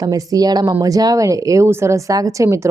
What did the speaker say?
તમે શિયાળામાં મજા આવે ને એવું સરસ શાક છે મિત્રો.